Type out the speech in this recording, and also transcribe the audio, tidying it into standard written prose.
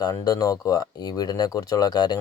കണ്ടു നോക്കുക. ഈ വീടിനെക്കുറിച്ചുള്ള കാര്യങ്ങൾ.